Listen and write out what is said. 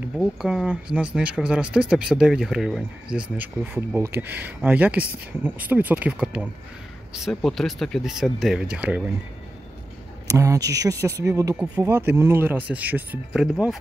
Футболка на знижках зараз 359 гривень зі знижкою футболки. А якість, ну, 100% котон. Все по 359 гривень. Чи щось я собі буду купувати? Минулий раз я щось собі придбав.